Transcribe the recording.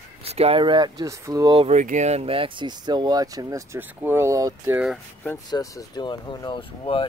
Skyrat just flew over again. Maxie's still watching Mr. Squirrel out there. Princess is doing who knows what.